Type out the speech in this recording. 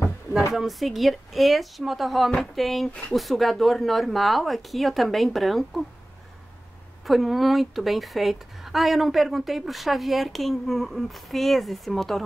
Nós vamos seguir. Este motorhome tem o sugador normal aqui, ó, também branco. Foi muito bem feito. Ah, eu não perguntei pro Xavier quem fez esse motorhome.